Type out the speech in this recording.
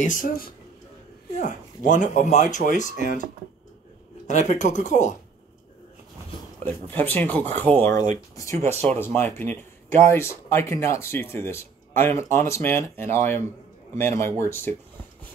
Cases? Yeah. One of my choice, and I picked Coca-Cola. Whatever. Pepsi and Coca-Cola are like the two best sodas in my opinion. Guys, I cannot see through this. I am an honest man, and I am a man of my words too.